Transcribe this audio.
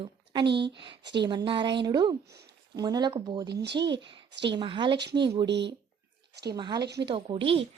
అని శ్రీమన్నారాయణుడు మునులకు బోధించి శ్రీ మహాలక్ష్మితో కూడి.